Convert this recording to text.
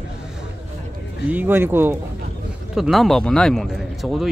いい具合にこう、ちょっとナンバーもないもんでね、ちょうどいい。